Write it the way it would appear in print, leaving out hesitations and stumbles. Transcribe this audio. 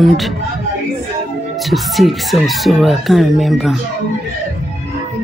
to 6 or so, I can't remember.